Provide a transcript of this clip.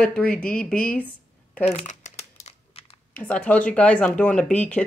3D bees, because as I told you guys, I'm doing the bee